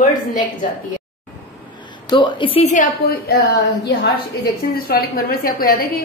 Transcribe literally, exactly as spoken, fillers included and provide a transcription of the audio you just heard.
नेक जाती है। तो इसी से आपको ये harsh ejection systolic murmur से आपको याद है कि।